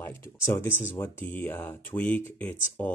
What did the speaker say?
Like to. So this is what the tweak it's all.